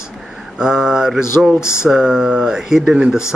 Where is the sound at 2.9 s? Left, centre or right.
Centre.